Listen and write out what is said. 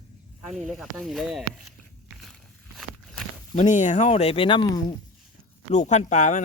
ทางนี้เลยครับทางนี้เลย มื้อนี้เฮาได้ไปนำ ลูกพันธุ์ปลามา